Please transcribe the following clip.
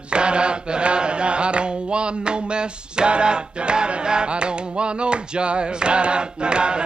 I don't want no mess. I don't want no jive.